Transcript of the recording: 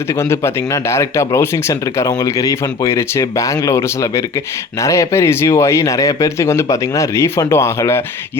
வந்து பார்த்தீங்கன்னா டேரெக்டாக ப்ரௌசிங் சென்டருக்காரவங்களுக்கு ரீஃபண்ட் போயிருச்சு. பேங்க்கில் ஒரு சில பேருக்கு நிறைய பேர் இஷ்யூ ஆகி நிறைய பேர்த்துக்கு வந்து பார்த்தீங்கன்னா ரீஃபண்டும் ஆகலை.